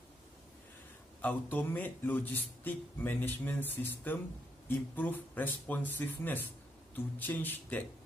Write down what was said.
Automate logistic management system improve responsiveness to change that